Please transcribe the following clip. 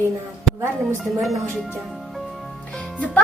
Війна. Повернемось до мирного життя.